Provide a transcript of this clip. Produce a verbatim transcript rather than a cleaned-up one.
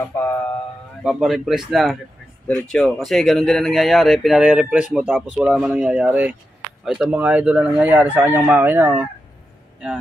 Pa Paparefresh na. Diretso. Kasi ganun din ang nangyayari, pinare-refresh mo tapos wala man nangyayari. O, ito mga idol ang nangyayari sa kanyang makina. Oh. Yan.